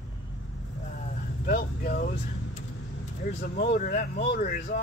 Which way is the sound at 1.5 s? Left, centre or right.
Left.